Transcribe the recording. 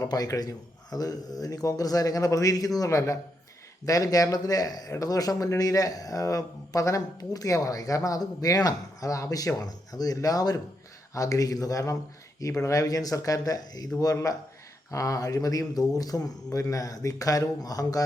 ഉറപ്പായി കഴിഞ്ഞു. അത് ഇനി കോൺഗ്രസ്സുകാരെങ്ങനെ പ്രതികരിക്കുന്നു എന്നുള്ളതല്ല. എന്തായാലും കേരളത്തിലെ ഇടതുപക്ഷ മുന്നണിയിലെ പതനം പൂർത്തിയാവാറായി. കാരണം അത് വേണം, അത് ആവശ്യമാണ്, അത് എല്ലാവരും ആഗ്രഹിക്കുന്നു. കാരണം ഈ പിണറായി വിജയൻ സർക്കാരിന്റെ ഇതുപോലുള്ള അഴിമതിയും ധൂർത്തും പിന്നെ ധിക്കാരവും അഹങ്കാരവും.